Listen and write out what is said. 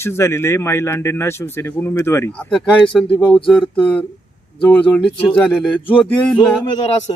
झालेलं आहे माई लांडेंना शिवसेनेकडून उमेदवारी. आता काय संदीप भाऊ, जर तर जवळजवळ निश्चित झालेलं आहे, जो देईल ना जो उमेदवार असेल.